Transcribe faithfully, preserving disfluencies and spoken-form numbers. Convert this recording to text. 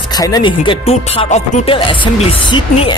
Khainani hingke two third of total assembly seat ni.